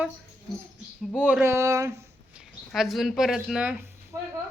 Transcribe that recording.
Bore अजून परत ना.